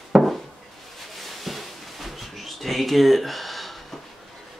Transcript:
So just take it.